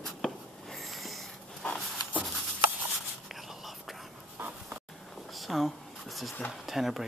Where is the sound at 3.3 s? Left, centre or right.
Centre.